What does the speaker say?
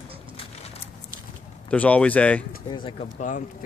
There's always a... There's like a bump.